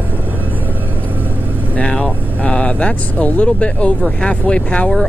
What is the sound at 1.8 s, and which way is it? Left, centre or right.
Speech, left.